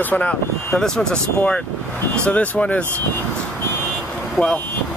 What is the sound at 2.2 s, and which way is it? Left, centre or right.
Speech, left.